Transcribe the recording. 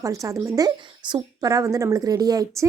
பால் சாதம் வந்து சூப்பராக வந்து நம்மளுக்கு ரெடி ஆயிடுச்சு.